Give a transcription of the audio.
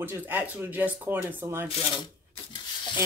Which is actually just corn and cilantro.